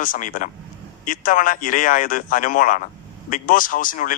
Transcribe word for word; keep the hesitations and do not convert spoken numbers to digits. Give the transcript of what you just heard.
സമീപനം. ഇത്തവണ ഇരയായത് അനുമോളാണ്. Big boss ഹൗസിനുള്ളിൽ.